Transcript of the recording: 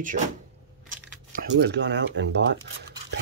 Who has gone out and bought?